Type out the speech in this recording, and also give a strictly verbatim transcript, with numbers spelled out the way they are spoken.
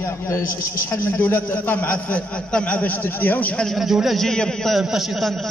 شحال من دولة طامعه طامعه باش تديها، وشحال من دولة جاية بطشيطان.